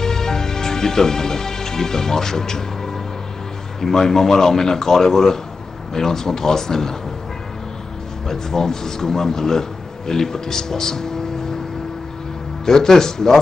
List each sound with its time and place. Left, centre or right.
0.0 s music: centre
3.8 s a man's voice: centre
8.3 s a man's voice: centre
12.6 s a man's voice: centre